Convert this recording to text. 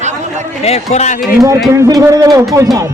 এবার ক্যান্সেল করে দেবো কাউসার।